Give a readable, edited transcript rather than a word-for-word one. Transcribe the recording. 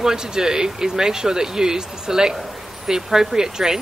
You want to do is make sure that you select the appropriate drench.